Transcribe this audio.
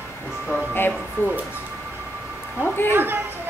April Fools. Okay.